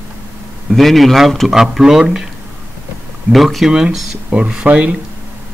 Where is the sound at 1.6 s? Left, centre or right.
Centre.